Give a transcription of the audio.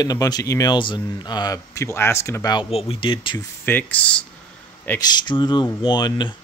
Getting a bunch of emails and people asking about what we did to fix Extruder 1